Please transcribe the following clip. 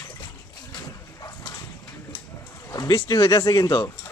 বৃষ্টি হইতেছে কিন্তু।